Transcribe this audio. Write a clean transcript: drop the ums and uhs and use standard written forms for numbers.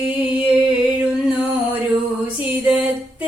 എഴുന്നോരു ശീതത്തെ.